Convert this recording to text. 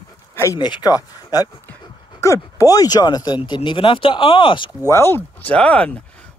Hamish, come on. No. Good boy, Jonathan. Didn't even have to ask. Well done.